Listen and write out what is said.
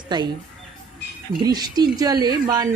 তাই বৃষ্টির জলে বা।